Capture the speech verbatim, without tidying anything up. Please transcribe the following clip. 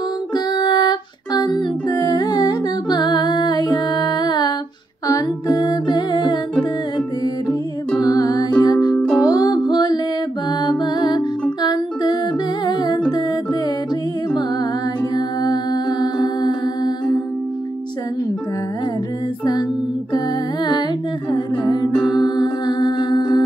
का अंत न पाया, अंत बेअंत तेरी माया। ओ भोले बाबा अंत बेअंत तेरी माया। शंकर संकट हरणा।